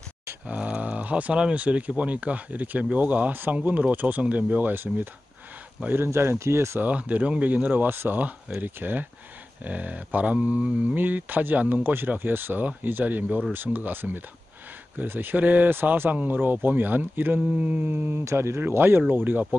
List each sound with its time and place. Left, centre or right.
0.6 s speech: centre
5.9 s speech: right
6.8 s speech: centre
18.2 s speech: right